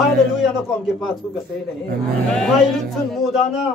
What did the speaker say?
Hallelujah, na kom kipa thu kasei nahi. Amen. Ngailut chun mudana.